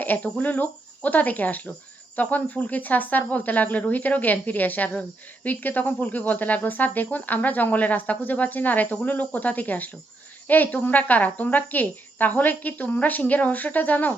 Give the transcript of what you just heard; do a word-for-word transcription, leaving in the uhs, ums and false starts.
এতগুলো লোক কোথা থেকে আসলো? তখন ফুলকি স্যার স্যার বলতে লাগলো, রোহিতেরও জ্ঞান ফিরে আসে। আর রোহিতকে তখন ফুলকি বলতে লাগলো, স্যার দেখুন, আমরা জঙ্গলের রাস্তা খুঁজে পাচ্ছি না, আর এতগুলো লোক কোথা থেকে আসলো? এই তোমরা কারা, তোমরা কে? তাহলে কি তোমরা সিংহের রহস্যটা জানো?